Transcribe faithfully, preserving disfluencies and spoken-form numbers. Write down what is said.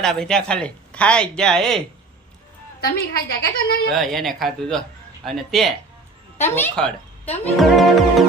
બધા ખાલી ખાઈ જ જાય એ. તમે ખાઈ જા કે તો નહીં. હા, એને ખાધું જો અને તે તમે ઓખડ. તમે.